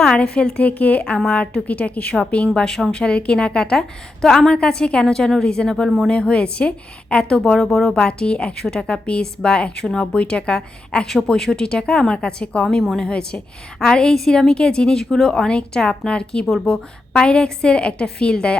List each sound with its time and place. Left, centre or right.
0.2 s a woman's voice: left
0.7 s a woman's voice: left
2.6 s a woman's voice: centre
3.0 s a woman's voice: left
6.1 s a woman's voice: centre
7.3 s a woman's voice: centre
7.7 s speech: centre
7.9 s a woman's voice: left
12.7 s a woman's voice: centre
13.1 s a woman's voice: centre